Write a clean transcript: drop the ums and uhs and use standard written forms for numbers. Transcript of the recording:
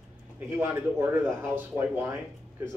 And he wanted to order the house white wine because